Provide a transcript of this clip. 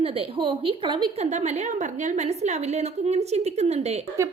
ഹോ, ഈ കളവിക്കെന്താ മലയാളം പറഞ്ഞാൽ മനസ്സിലാവില്ലേ എന്നൊക്കെ ഇങ്ങനെ ചിന്തിക്കുന്നുണ്ട്.